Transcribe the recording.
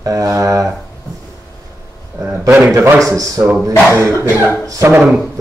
burning devices. So some of them,